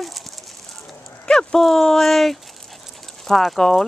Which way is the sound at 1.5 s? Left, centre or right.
Centre.